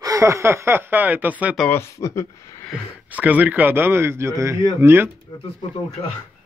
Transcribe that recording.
Ха-ха-ха, это с этого, с козырька, да, где-то? Нет. Нет? Это с потолка.